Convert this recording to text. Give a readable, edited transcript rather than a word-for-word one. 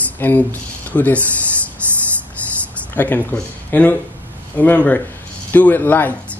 And do this second coat. And remember, do it light.